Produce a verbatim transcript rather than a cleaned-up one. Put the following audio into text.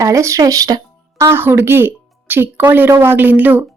ಶ್ರೇಷ್ಠ. ಆ ಹುಡುಗಿ ಚಿಕ್ಕೋಳಿರೋವಾಗ್ಲಿಂದಲೂ.